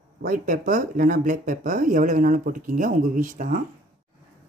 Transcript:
White pepper இல்லைனா black pepper எவ்வளோ வேணாலும் போட்டுக்கிங்க, உங்கள் விஷ் தான்.